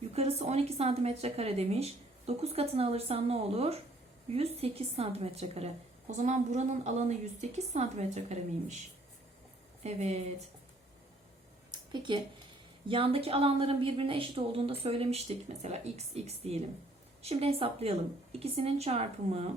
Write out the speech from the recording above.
Yukarısı 12 santimetre kare demiş. 9 katını alırsam ne olur? 108 santimetre kare. O zaman buranın alanı 108 santimetre kare miymiş? Evet. Peki yandaki alanların birbirine eşit olduğunu da söylemiştik. Mesela x, x diyelim. Şimdi hesaplayalım. İkisinin çarpımı.